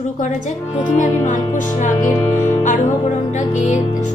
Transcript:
শুরু করা যাক। প্রথমে আমি মালকোষ রাগের আরোহ অবরোহণটা গেয়ে